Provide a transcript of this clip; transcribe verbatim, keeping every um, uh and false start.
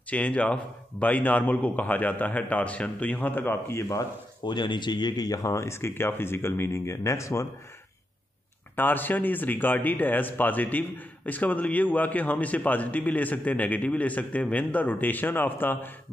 Change of by normal को कहा जाता है टार्शन। तो यहाँ तक आपकी ये बात हो जानी चाहिए कि यहाँ इसके क्या फिजिकल मीनिंग है। Next one, torsion is regarded as positive. इसका मतलब ये हुआ कि हम इसे पॉजिटिव भी ले सकते हैं, नेगेटिव भी ले सकते हैं। When the rotation of the